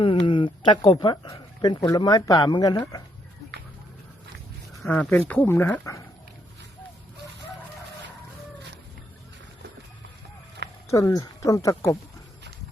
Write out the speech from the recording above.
ตะกบฮะเป็นผลไม้ป่าเหมือนกันฮะ เป็นพุ่มนะฮะ ต้นตะกบ